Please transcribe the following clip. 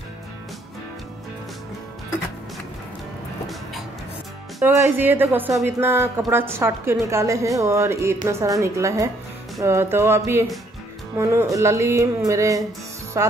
तो गाइस ये देखो सब इतना कपड़ा छाट के निकाले हैं और इतना सारा निकला है। तो अभी मनु लाली मेरे साथ।